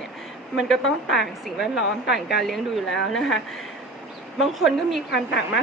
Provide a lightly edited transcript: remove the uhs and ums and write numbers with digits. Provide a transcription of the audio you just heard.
มันก็ต้องต่างสิ่งแวดล้อมต่างการเลี้ยงดูอยู่แล้วนะคะ บางคนก็มีความต่างมาก